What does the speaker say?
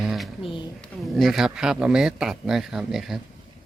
มีตรงนี้ นี่ครับ ภาพเราไม่ได้ตัดนะครับเนี่ยครับ